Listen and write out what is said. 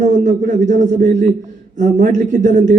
ಕೂಡ ವಿಧಾನಸಭೆಯಲ್ಲಿ ಮಾಡಲಿಕ್ಕಿದ್ದಾರೆ ಅಂತ.